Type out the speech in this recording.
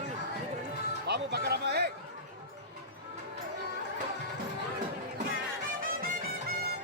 బాబు పక్కరమ్మా.